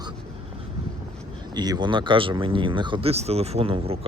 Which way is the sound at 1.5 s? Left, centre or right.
Centre.